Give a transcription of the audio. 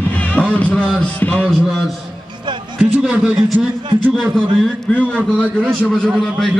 Davulcular, davulcular. Küçük orta küçük, küçük orta büyük, büyük ortada güreş yapacak olan pehlivan.